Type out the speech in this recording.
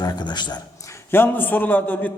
Arkadaşlar. Yalnız sorularda lütfen.